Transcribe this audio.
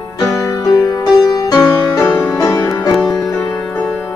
(no speech)